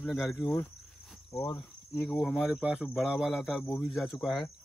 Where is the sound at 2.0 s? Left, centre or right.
Centre.